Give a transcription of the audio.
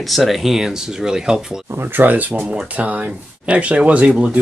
Set of hands is really helpful. I'm going to try this one more time. Actually, I was able to do